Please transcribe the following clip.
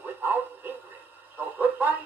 Without lingering. So goodbye.